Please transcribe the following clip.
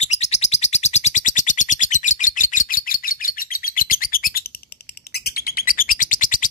(no speech)